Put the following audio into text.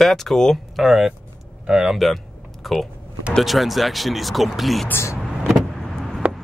That's cool. All right. All right, I'm done. Cool. The transaction is complete.